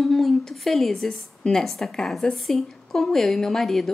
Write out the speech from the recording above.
Muito felizes nesta casa, assim como eu e meu marido.